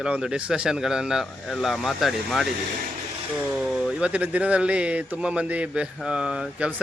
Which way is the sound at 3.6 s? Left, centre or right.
Centre.